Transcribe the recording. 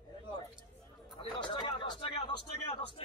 খালি 10 টাকা, 10 টাকা, 10 টাকা, 10 টাকা।